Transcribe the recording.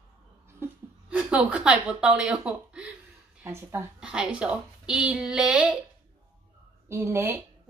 Koj hais puas tau li? Hais xyov. Il est. Il est.